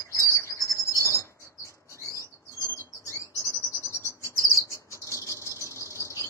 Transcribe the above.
(no speech)